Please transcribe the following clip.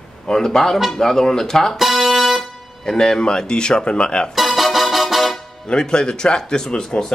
On the bottom, the other on the top, and then my D sharp and my F. Let me play the track. This is what it's going to sound.